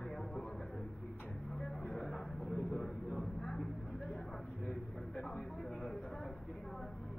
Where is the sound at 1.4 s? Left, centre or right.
Centre.